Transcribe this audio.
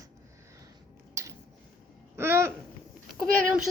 No, kupiłem ją.